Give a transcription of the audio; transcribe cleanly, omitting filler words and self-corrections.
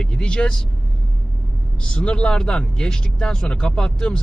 Gideceğiz. Sınırlardan geçtikten sonra kapattığım